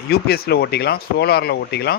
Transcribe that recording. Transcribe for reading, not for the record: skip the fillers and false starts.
யூபிஎஸ்ல ஓட்டிக்கலாம், சோலாரில் ஓட்டிக்கலாம்.